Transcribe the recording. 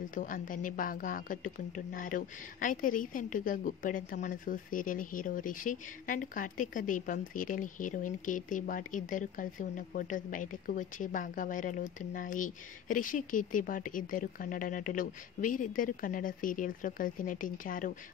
తో అందరినీ బాగా ఆకట్టుకుంటున్నారు. అయితే రీసెంట్గా Guppedantha Manasu serial hero Rishi and Karthika Deepam serial heroine Keerthi Bhat ఇద్దరు కలిసి ఉన్న ఫొటోస్ బయటకు వచ్చి బాగా వైరల్ అవుతున్నాయి. రిషి, కీర్తి భట్ ఇద్దరు కన్నడ నటులు. వీరిద్దరు కన్నడ సీరియల్స్లో కలిసి నటించారు.